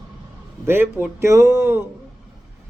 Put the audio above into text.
बे पोट्टे हो.